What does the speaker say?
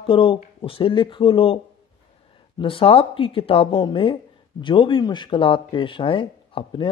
करो, उसे लिख लो। निसाब की किताबों में जो भी मुश्किलात पेश आएँ अपने।